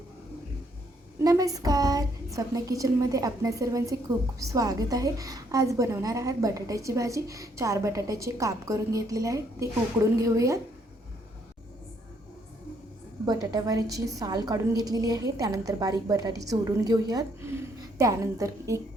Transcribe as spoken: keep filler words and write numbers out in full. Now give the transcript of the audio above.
नमस्कार, स्वप्ना किचनमध्ये आपणा सर्वांचे खूप खूप स्वागत आहे. आज बनवणार आहात बटाट्याची भाजी. चार बटाट्याचे काप करून घेतलेले आहे, ते उकडून घेऊयात. बटाट्यावरची साल काढून घेतलेली आहे. त्यानंतर बारीक बटाटे चुरून घेऊयात. त्यानंतर एक.